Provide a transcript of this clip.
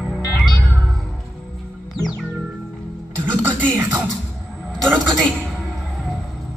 De l'autre côté, R30. De l'autre côté.